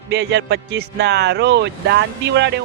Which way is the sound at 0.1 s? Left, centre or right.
Right.